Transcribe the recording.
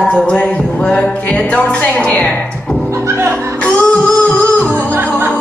The way you work it. Don't sing here. Ooh.